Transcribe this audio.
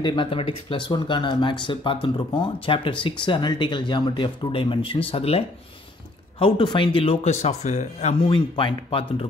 Mathematics plus ஒன்க்கான maths பார்த்துட்டுருக்கோம். Chapter 6, analytical geometry of two dimensions. அதில் how to find the locus of moving point பார்த்துட்டுருக்கோம்.